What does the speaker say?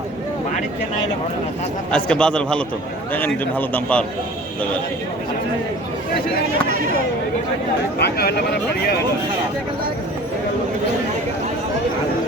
আজকে বাজার ভালো তো, দেখেন যে ভালো দাম পাওয়া যাবে আর কি।